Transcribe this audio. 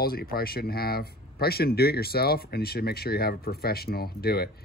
That you probably shouldn't have. Probably shouldn't do it yourself, and you should make sure you have a professional do it.